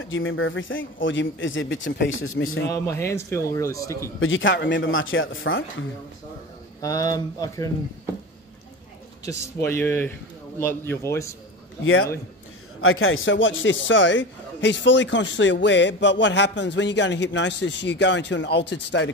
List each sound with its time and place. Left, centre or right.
0.1 s a man's voice: left
2.7 s speech: centre
4.2 s a man's voice: left
6.8 s speech: centre
9.2 s speech: centre
11.8 s a man's voice: left